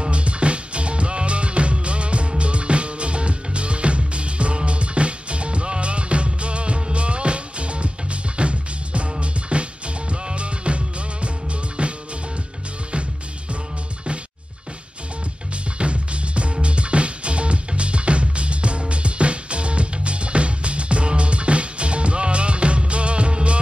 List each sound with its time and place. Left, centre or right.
0.1 s music: right
15.8 s music: right